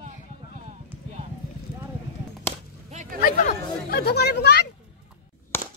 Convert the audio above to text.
भगवान।